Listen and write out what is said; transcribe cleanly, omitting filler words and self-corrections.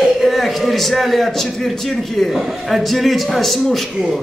Эх, нельзя ли от четвертинки отделить осьмушку?